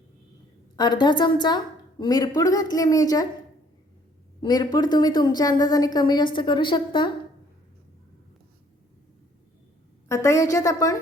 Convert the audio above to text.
अर्धा चमचा मिरपूड घातली मी याच्यात. मिरपूड तुम्ही तुमच्या अंदाजाने कमी जास्त करू शकता. आता याच्यात आपण